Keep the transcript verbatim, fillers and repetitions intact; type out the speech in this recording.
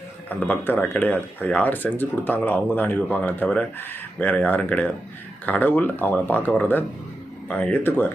அந்த பக்தரா? கிடையாது. அதை யார் செஞ்சு கொடுத்தாங்களோ அவங்க தான் அனுபவிப்பாங்களே தவிர வேறு யாரும் கிடையாது. கடவுள் அவங்கள பார்க்க வர்றதை ஏற்றுக்குவார்.